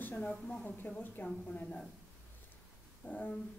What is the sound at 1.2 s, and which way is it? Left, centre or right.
Speech, left.